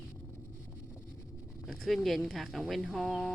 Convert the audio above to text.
กลางคืนเย็นค่ะกลางเว็นฮ้อ